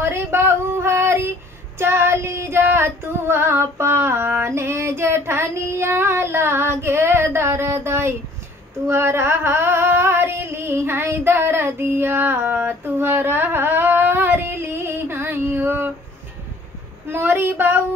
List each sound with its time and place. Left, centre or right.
0.0 s female singing: right
8.8 s a sound: right
17.1 s child singing: right